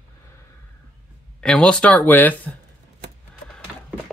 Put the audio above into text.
And we'll start with